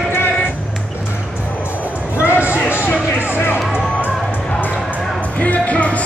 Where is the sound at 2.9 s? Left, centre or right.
Left.